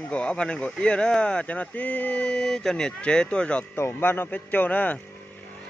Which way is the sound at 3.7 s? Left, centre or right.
Left.